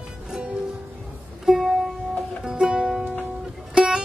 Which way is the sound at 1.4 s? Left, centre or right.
Centre.